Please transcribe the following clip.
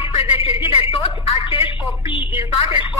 14 zile toți acești copii din toate școlile.